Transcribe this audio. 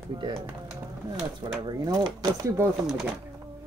We did. That's whatever. You know, let's do both of them again.